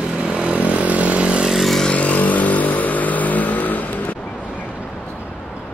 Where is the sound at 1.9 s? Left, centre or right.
Left.